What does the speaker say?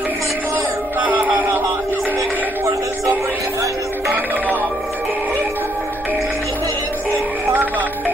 Flat tire! Ha ha ha ha ha. He's making fun of somebody and I just knock him off. Just instant karma.